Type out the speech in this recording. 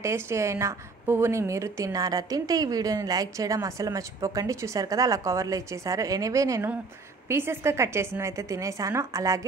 Tasty అయిన పువ్వుని మీరు తిన్నారా? తింటే ఈ వీడియోని లైక్ చేయడం అసలు మర్చిపోకండి. చూసారు కదా, అలా కవర్లో ఇచ్చేసారు. ఎనీవే నేను పీసెస్గా కట్ చేసినవి అయితే తినేసాను. అలాగే.